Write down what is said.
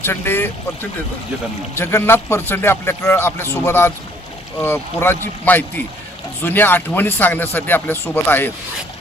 परचंडे, जगन्नाथ परचंडे आपल्यासोबत आज पुराची माहिती, जुन्या आठवणी सांगण्यासाठी आपल्यासोबत आहेत.